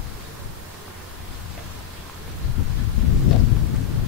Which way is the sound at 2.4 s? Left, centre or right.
Left.